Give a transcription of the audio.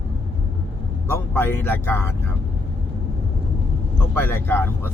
ต้องไปรายการครับ ต้องไปรายการผมก็